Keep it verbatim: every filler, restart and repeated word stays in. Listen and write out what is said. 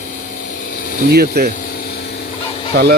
ইয়েতে তাহলে।